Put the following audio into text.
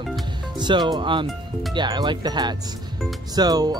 So, yeah, I like the hats. So,